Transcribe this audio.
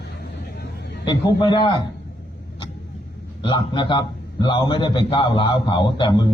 ติดคุกไม่ได้ หลักนะครับ เราไม่ได้ไปก้าวร้าวเขาแต่มึง